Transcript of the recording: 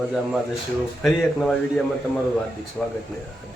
મજામાં જશું. ફરી એક નવા વિડીયોમાં તમારું હાર્દિક સ્વાગત ને.